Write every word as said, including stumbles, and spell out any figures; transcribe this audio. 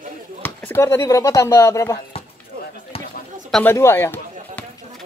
Skor tadi berapa tambah berapa? Tambah dua ya?